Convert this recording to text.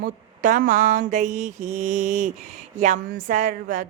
उत्तमाङ्गैः यं सर्व।